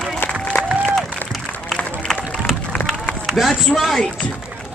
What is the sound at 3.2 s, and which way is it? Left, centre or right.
Speech, centre.